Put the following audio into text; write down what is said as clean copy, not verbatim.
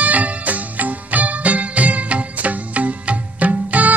(no speech)